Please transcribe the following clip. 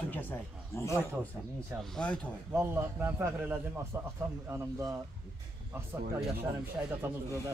Kəsək. Böyük olsun inşallah. Böyük toy. Vallahi mən fəxr elədim, atam yanımda, ağsaqqal Yaşarım, şəhid atamız burada.